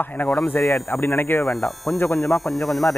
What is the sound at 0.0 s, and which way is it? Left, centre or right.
Speech, left.